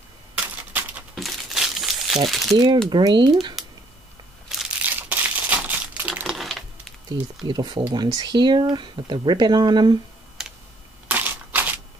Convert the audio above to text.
Set here, green. These beautiful ones here with the ribbon on them.